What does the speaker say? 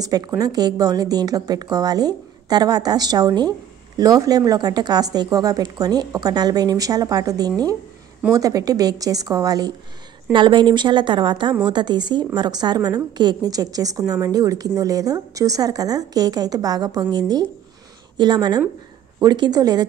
పెట్టుకున్న కేక్ బౌల్ని దీంట్లోకి పెట్టుకోవాలి. తర్వాత స్టవ్ని లో ఫ్లేమ్లో కంటే కాస్త ఎక్కువగా పెట్టుకొని ఒక 40 నిమిషాల పాటు దీన్ని మూత పెట్టి బేక్ చేసుకోవాలి. 40 నిమిషాల తర్వాత మూత తీసి మరొకసారి మనం కేక్ని చెక్ చేసుకుందామండి, ఉడికిందో లేదో. చూసారు కదా, కేక్ అయితే బాగా పొంగింది. ఇలా మనం ఉడికిందో లేదో